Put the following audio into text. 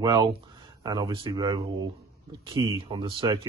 Well, and obviously we overhaul the key on the circuit.